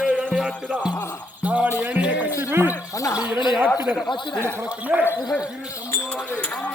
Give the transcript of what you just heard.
இரணையாக்குதா? நான் இரணைய கசிவு, நீ இரணையாக்குதல் என்று சொல்லக்கூடிய இரு தம்பியோரே.